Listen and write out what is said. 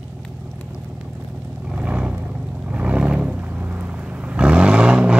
(no speech)